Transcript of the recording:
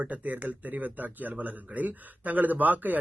தேர்தல் தெரிவத்தாட்சி அலுவலகங்களில் தங்களது வாக்கை.